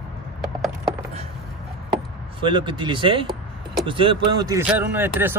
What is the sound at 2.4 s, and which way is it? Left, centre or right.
Speech, centre.